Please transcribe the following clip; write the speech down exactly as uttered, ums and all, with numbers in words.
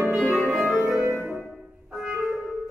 (no speech)